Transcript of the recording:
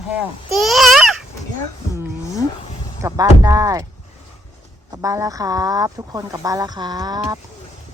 แห้ง กลับบ้านได้ กลับบ้านแล้วครับ ทุกคนกลับบ้านแล้วครับ